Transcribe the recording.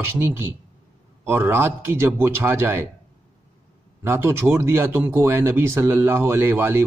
रोशनी की और रात की जब वो छा जाए, ना तो छोड़ दिया तुमको ए नबी सल्लल्लाहु अलैहि।